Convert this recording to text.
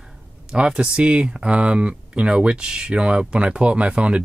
I'll have to see, you know, which, you know, when I pull up my phone to